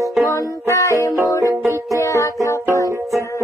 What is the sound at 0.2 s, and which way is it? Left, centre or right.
Music, left.